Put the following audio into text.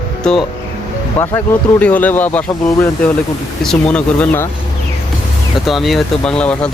তো ভাষায় কোনো ত্রুটি হলে বা ভাষা ভুল ভ্রান্তি হলে কিছু মনে করবেন না, হয়তো আমি হয়তো বাংলা ভাষা।